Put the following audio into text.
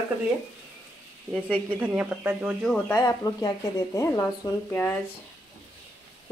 कर लिया, जैसे कि धनिया पत्ता जो जो होता है आप लोग क्या क्या देते हैं, लहसुन प्याज।